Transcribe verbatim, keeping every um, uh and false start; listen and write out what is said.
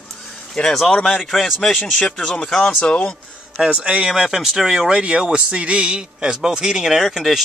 It has automatic transmission, shifters on the console, has A M F M stereo radio with C D, has both heating and air conditioning.